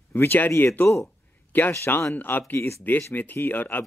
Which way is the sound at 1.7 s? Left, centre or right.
Left.